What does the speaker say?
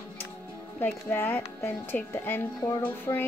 Like that. Then take the end portal frame.